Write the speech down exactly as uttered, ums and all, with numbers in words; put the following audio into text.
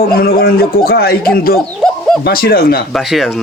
মনে করেন যে কোকাই, কিন্তু বাসিরাজ না। বাসিরাজ।